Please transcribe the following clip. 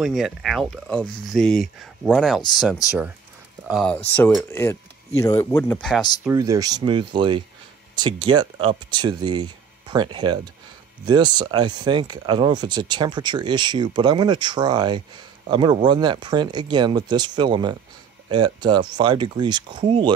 It out of the runout sensor, so it you know, it wouldn't have passed through there smoothly to get up to the print head. This, I think, I don't know if it's a temperature issue, but I'm going to run that print again with this filament at 5 degrees cooler.